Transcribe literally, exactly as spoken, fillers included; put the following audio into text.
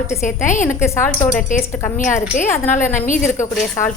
சேர்த்தேன். எனக்கு சால்ட்டோட டேஸ்ட் கம்மியாக இருக்குது. அதனால் நான் மீதி இருக்கக்கூடிய சால்ட்.